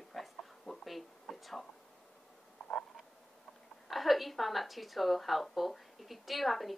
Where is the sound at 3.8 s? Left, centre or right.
Centre.